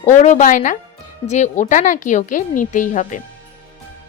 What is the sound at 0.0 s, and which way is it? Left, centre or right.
A woman's voice, left.